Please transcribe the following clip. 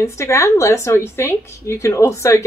Instagram. Let us know what you think. You can also